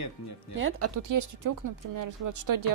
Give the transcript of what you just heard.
Нет, нет, нет. Нет? А тут есть утюг, например. Вот что делать?